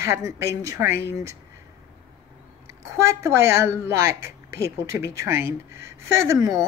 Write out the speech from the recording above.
Hadn't been trained quite the way I like people to be trained. Furthermore,